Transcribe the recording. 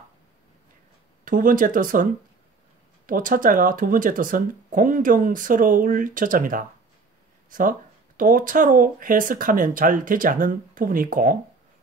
두 번째 뜻은 또차자가 두 번째 뜻은 공경스러울 저자입니다. 그래서 또차로 해석하면 잘 되지 않는 부분이 있고,